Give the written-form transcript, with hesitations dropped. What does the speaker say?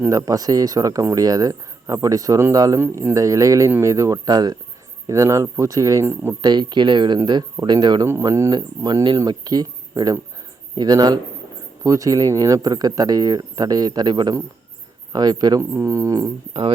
இந்த பசையை சுரக்க முடியாது. அப்படி சுரந்தாலும் இந்த இலைகளின் மீது ஒட்டாது. இதனால் பூச்சிகளின் முட்டை கீழே விழுந்து உடைந்துவிடும், மண்ணில் மக்கி விடும். இதனால் பூச்சிகளின் இனப்பெருக்க தடைபடும். அவை பெரும்.